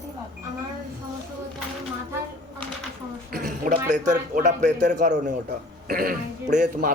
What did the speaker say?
আমার সমস্যা বলতে আমার মাথার অনেক সমস্যা। ওটা প্রেতের কারণে, ওটা প্রেত।